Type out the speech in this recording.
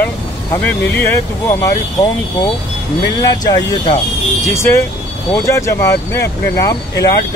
हमें मिली है तो वो हमारी कौम को मिलना चाहिए था, जिसे खोजा जमात ने अपने नाम अलाट।